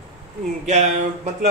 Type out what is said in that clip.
मतलब।